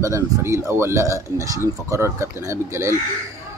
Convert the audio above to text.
بدل من الفريق الأول لقى الناشئين، فقرر كابتن ايهاب الجلال.